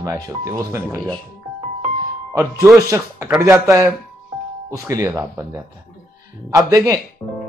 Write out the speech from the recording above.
आजमाइश होती है, वो उसमें निकल जाता है। और जो शख्स अकड़ जाता है उसके लिए अज़ाब बन जाता है। अब देखें।